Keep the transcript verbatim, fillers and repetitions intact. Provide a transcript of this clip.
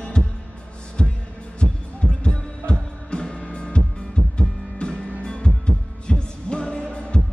Just what it